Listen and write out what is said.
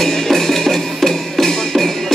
(no speech)